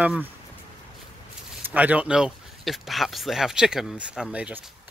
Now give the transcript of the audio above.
I don't know if perhaps they have chickens and they just